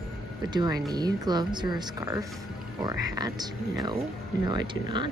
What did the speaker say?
But do I need gloves or a scarf or a hat? No, no, I do not.